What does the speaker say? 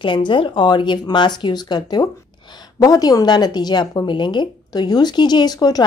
Cleanser और ये mask use करते हो, बहुत ही उम्दा नतीजे आपको मिलेंगे। तो यूज़ कीजिए इसको, ट्राई।